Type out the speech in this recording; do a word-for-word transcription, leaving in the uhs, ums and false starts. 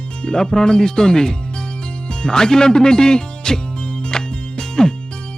ఇలా ప్రాణం తీస్తోంది. నాకిలా ఉంటుందేంటి? ఛీ!